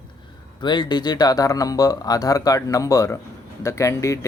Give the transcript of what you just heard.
12 digit Aadhaar number, Aadhaar card number the candidate.